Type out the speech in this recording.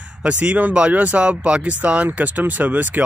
हसीब अहमद बाजवा साहब Pakistan custom service के।